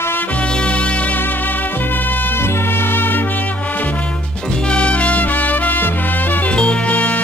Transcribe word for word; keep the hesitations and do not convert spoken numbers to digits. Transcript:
(no speech)